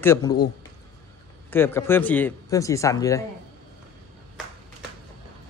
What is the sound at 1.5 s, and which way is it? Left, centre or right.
Speech, centre.